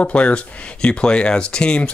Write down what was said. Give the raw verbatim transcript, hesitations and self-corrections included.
Players, you play as teams.